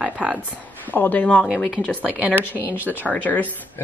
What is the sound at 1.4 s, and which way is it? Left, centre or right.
Speech, centre.